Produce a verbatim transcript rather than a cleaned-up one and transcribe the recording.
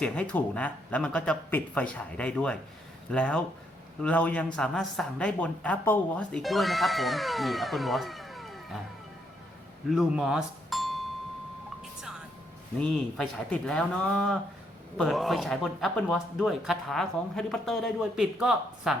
สียงให้ถูกนะ แล้วมันก็จะปิดไฟฉายได้ด้วย แล้วเรายังสามารถสั่งได้บน Apple Watch อีกด้วยนะครับผม นี่ Apple Watch อ่ะ Lumos It's on. นี่ไฟฉายติดแล้วเนาะ เปิดไฟฉายบน Apple Watch ด้วยคาถาของ Harry Potter ได้ด้วย ปิดก็สั่ง